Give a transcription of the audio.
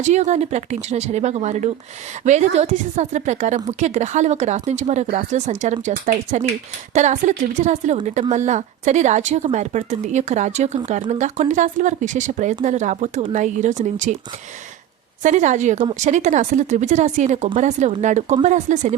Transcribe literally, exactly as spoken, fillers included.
రాజయోగాన్ని ప్రకటించిన శని భగవానుడు. వేద జ్యోతిష శాస్త్రం ప్రకారం ముఖ్య గ్రహాలు ఒక రాశి నుంచి మరొక రాశిలో సంచారం చేస్తాయి. శని తన అసలు త్రిభుజ రాశిలో ఉండటం వల్ల శని రాజయోగం ఏర్పడుతుంది. ఈ యొక్క రాజయోగం కారణంగా కొన్ని రాశుల వారికి విశేష ప్రయోజనాలు రాబోతూ ఉన్నాయి ఈ రోజు నుంచి. శని రాజయోగం. శని తన అసలు త్రిభుజ రాశి అయిన కుంభరాశిలో ఉన్నాడు. కుంభరాశిలో శని.